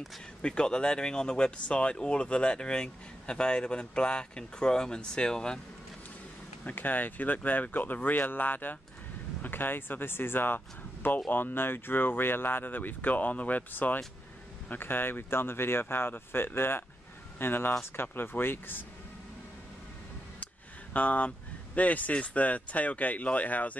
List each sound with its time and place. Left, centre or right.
0.4 s speech: left
6.6 s speech: left
14.7 s speech: left
20.9 s speech: left